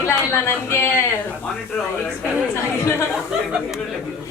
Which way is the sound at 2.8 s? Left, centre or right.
Left.